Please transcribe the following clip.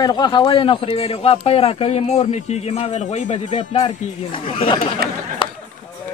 Well غوښه ولې نه خورې؟ ویلې غوا پی راکوي، مور مې کېږي. ما ویل غویي به دې بیا پلار کېږي.